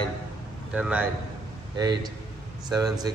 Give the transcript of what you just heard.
10, 9, 8, 7, 6.